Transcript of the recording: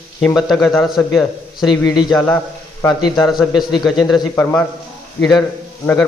હિંમતનગર ધારાસભ્ય શ્રી વીડી ઝાલા, પ્રાંતિજ ધારાસભ્ય શ્રી ગજેન્દ્રસિંહ પરમાર, ઈડર નગર.